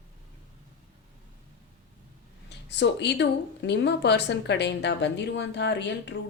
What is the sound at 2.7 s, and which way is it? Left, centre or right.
Speech, left.